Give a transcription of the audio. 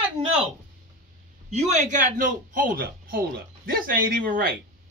No. You ain't got no, hold up, hold up. This ain't even right.